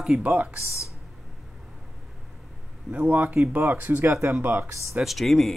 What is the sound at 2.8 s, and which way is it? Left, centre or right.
Speech, right.